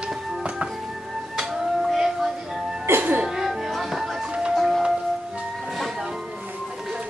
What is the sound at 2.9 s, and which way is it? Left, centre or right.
Music, right.